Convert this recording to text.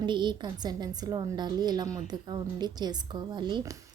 ఈ కన్సిస్టెన్సీలో ఉండాలి. ఇలా ముద్దగా ఉండి చేసుకోవాలి.